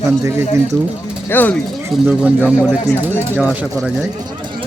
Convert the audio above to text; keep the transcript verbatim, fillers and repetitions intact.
ওখান থেকে কিন্তু সুন্দরবন জঙ্গলে কিন্তু যাওয়া আসা করা যায়।